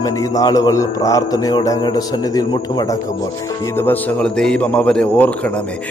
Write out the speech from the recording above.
ഈ നാളുകളിൽ പ്രാർത്ഥനയോടെ അങ്ങയുടെ സന്നിധിയിൽ മുട്ടുമടക്കുമ്പോൾ ഈ ദിവസങ്ങൾ ദൈവം അവരെ ഓർക്കണമേ.